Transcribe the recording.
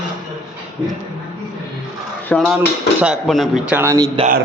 ચણાનું શાક બને ભાઈ, ચણાની દાળ.